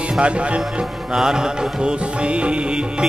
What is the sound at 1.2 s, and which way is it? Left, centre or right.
Music, centre.